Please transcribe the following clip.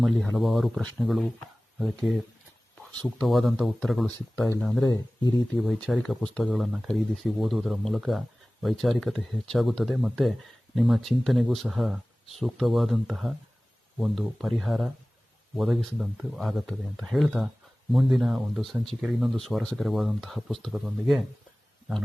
ನಿಮ್ಮಲ್ಲಿ ಹಲವಾರು ಪ್ರಶ್ನೆಗಳು, ಅದಕ್ಕೆ ಸೂಕ್ತವಾದಂಥ ಉತ್ತರಗಳು ಸಿಗ್ತಾ ಇಲ್ಲ ಅಂದರೆ ಈ ರೀತಿ ವೈಚಾರಿಕ ಪುಸ್ತಕಗಳನ್ನು ಖರೀದಿಸಿ ಓದುವುದರ ಮೂಲಕ ವೈಚಾರಿಕತೆ ಹೆಚ್ಚಾಗುತ್ತದೆ ಮತ್ತು ನಿಮ್ಮ ಚಿಂತನೆಗೂ ಸಹ ಸೂಕ್ತವಾದಂತಹ ಒಂದು ಪರಿಹಾರ ಒದಗಿಸಿದಂತೆ ಆಗುತ್ತದೆ ಅಂತ ಹೇಳ್ತಾ ಮುಂದಿನ ಒಂದು ಸಂಚಿಕೆಯಲ್ಲಿ ಇನ್ನೊಂದು ಸ್ವಾರಸ್ಯಕರವಾದಂತಹ ಪುಸ್ತಕದೊಂದಿಗೆ. ನಾನು.